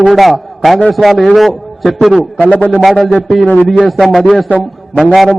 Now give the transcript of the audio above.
కూడా కాంగ్రెస్ వాళ్ళు ఏదో చెప్పిరు, కళ్ళబొల్లి మాటలు చెప్పి మేము ఇది చేస్తాం అది చేస్తాం, బంగారం.